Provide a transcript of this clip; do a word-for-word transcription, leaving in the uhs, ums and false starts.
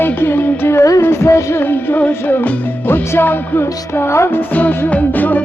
Gündüz arıyorum, uçan kuştan soruyorum.